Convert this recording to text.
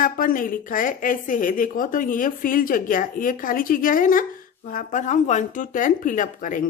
यहाँ पर नहीं लिखा है, ऐसे है देखो। तो ये फिल जगह, ये खाली जगह है ना, वहां पर हम 1 to 10 fill up करेंगे।